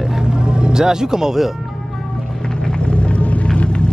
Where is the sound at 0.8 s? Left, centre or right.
Centre.